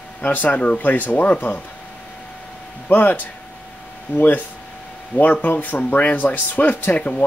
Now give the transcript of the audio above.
I decided to replace the water pump. But with water pumps from brands like Swiftech and